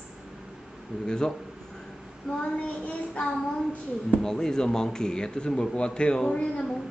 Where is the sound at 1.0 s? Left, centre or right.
Centre.